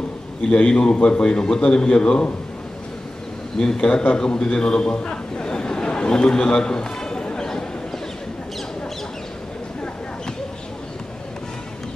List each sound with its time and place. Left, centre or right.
0.7 s a man's voice: left
0.9 s speech: left
1.2 s a man's voice: left
3.5 s a man's voice: centre
7.3 s a sound: centre